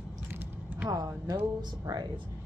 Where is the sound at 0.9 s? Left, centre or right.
Right.